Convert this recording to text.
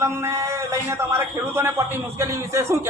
લઈને તમારે ખેડૂતોને પડતી મુશ્કેલી વિશે શું?